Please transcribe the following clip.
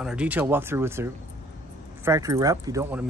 On our detailed walkthrough with the factory rep, you don't want to